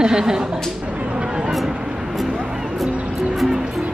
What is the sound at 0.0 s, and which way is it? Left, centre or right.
Speech, right.